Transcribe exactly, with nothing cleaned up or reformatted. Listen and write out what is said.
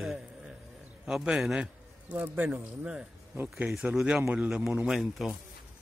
Va bene? Va bene, eh. Ok, salutiamo il monumento.